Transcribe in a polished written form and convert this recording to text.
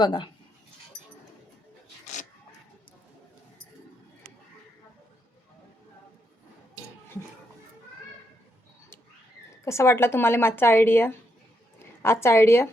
बघा. कसा वाटला तुम्हाला आजचा आयडिया?